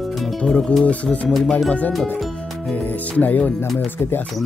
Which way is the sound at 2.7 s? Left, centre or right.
Left.